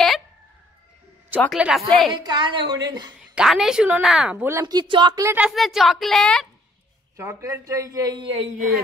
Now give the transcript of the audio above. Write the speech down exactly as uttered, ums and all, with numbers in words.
Chocolate আছে? কানে শুনি না। কানে শুনো না, বললাম কি চকলেট আছে? চকলেট। চকলেট এই যে এই যে।